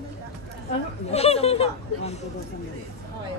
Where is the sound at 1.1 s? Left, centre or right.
Centre.